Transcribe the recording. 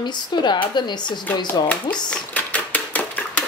Misturada nesses dois ovos.